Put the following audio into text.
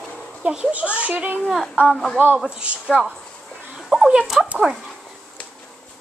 Yeah, he was just shooting a wall with a straw. Oh, yeah, popcorn.